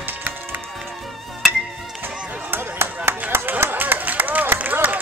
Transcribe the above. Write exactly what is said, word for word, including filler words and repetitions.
There's another hit right there. That's a run. That's a run.